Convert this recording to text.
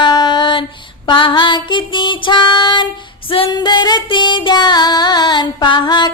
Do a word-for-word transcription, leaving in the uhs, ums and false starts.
पहा किती छान सुंदर ते ध्यान, पहा.